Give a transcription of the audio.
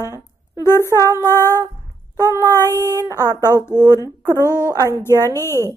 Bersama pemain ataupun kru Anjani.